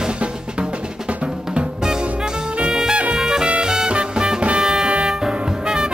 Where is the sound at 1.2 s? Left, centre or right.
Right.